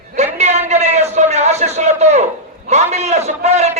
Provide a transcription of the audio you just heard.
గండి ఆంజనేయ స్వామి ఆశీస్సులతో మామిళ్ళ సుబ్బారెడ్డి.